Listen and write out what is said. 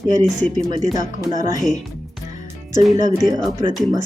या रेसिपीमध्ये दाखवणार आहे. चवीला अगदी अप्रतिम.